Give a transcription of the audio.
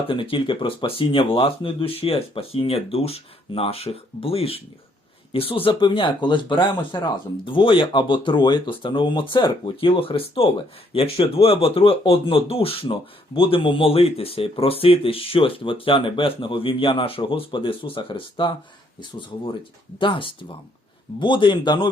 Не тільки про спасіння власної душі, а й спасіння душ наших ближніх. Ісус запевняє, коли збираємося разом, двоє або троє, то становимо церкву, тіло Христове. Якщо двоє або троє однодушно будемо молитися і просити щось в Отця Небесного в ім'я нашого Господа Ісуса Христа, Ісус говорить, дасть вам, буде їм дано.